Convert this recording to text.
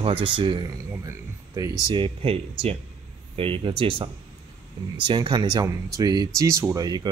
话就是我们的一些配件的一个介绍。我们先看一下我们最基础的一个。